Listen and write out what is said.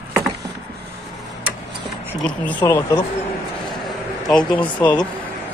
Şu gurkumuza sonra bakalım. Tavuklarımızı salalım.